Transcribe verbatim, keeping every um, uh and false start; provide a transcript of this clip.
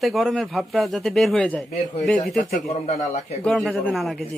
গরমের ভাবটা যাতে বের হয়ে যায়, বের হয়ে যায়, ভিতর থেকে গরমটা না লাগে, গরমটা যাতে না লাগে। জি।